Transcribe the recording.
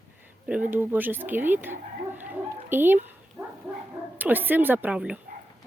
Приведу в божеский вид і ось цим заправлю.